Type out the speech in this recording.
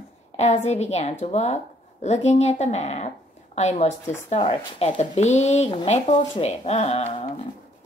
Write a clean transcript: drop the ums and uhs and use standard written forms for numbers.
As he began to walk, looking at the map, "I must start at the big maple tree."